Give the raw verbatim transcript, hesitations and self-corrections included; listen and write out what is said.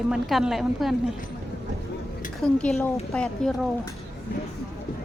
เหมือนกันแหละเพื่อนๆนี่ ครึ่งกิโลแปดยูโร